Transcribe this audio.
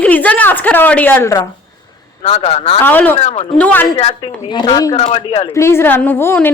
నిజంగా Oscar award ఇవ్వాలిరా. నాకా? అవును. నువ్వు యాక్టింగ్ నీకు ఆస్కార్ అవార్డు ఇవ్వాలి. ప్లీజ్ రా, నువ్వు. నేను.